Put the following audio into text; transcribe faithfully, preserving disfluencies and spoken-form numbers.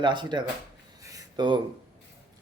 আশি টাকা। তো।